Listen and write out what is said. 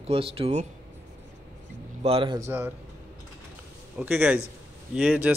Equals to 12,000। Okay guys, ये जैसे।